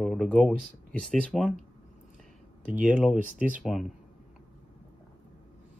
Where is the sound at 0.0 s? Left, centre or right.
Centre.